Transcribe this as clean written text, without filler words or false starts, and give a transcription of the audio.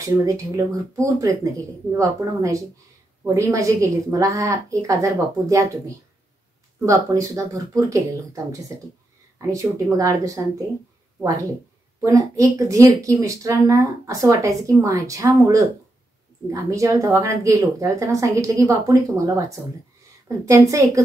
मध्ये ठेवलं, भरपूर प्रयत्न केले. मी बापूंना म्हणायचे, वडील माझे गेलेत, मला हा एक आधार बापू द्या तुम्ही. बापूंनी सुद्धा भरपूर केलेलं होतं आमच्यासाठी. आणि शेवटी मग 8 दिवसांनी ते वारले. पण एक धीर की मिस्टरांना असं वाटायचं की माझ्यामुळं, आम्ही ज्यावेळी दवाखान्यात गेलो त्यावेळी त्यांना सांगितलं की बापूंनी तुम्हाला वाचवलं, पण त्यांचं एकच.